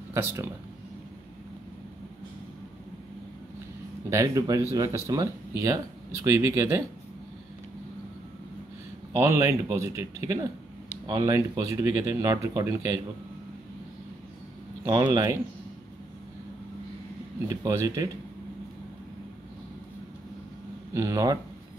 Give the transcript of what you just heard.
Customer, direct deposit by customer, या इसको ये भी कहते हैं ऑनलाइन डिपॉजिटेड, ठीक है ना, ऑनलाइन डिपॉजिट भी कहते हैं, not record in cash book, online deposited not।